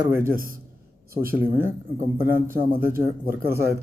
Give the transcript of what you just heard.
Wedges socially, म्हणजे कंपन्यांच्यामध्ये जे workers आहेत.